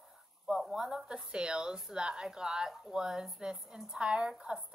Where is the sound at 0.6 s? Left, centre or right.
Centre.